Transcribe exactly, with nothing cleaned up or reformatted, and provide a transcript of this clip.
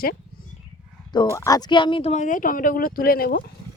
তো আজকে আমি তোমাদের টমেটোগুলো তুলে নেব।